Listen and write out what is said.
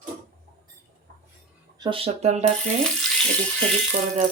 সর্ষের তেলটাকে এদিক সেদিক করে দেব।